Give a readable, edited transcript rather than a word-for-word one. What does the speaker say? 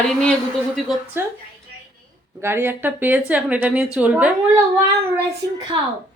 গাড়ি নিয়ে গুতোগুতি করছে, গাড়ি একটা পেয়েছে, এখন এটা নিয়ে চলবে। Formula 1 racing খাও।